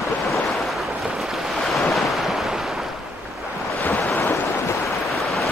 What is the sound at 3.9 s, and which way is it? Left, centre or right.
Waves, left.